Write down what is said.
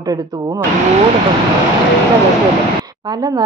എടുത്തു പോകും. അതുപോലെ ഭംഗിയാണ്, നല്ല രസമല്ലേ. പല.